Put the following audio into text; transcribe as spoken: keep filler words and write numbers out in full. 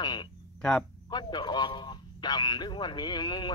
ครับ ก็จะออกต่ำด้วยวันนี้งว